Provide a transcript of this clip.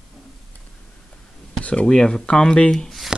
So we have a Combee.